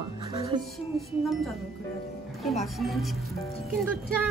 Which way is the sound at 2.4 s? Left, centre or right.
Centre.